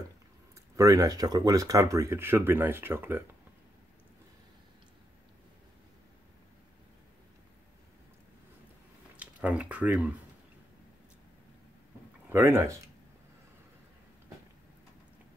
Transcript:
Very nice chocolate. Well, it's Cadbury. It should be nice chocolate. And cream. Very nice.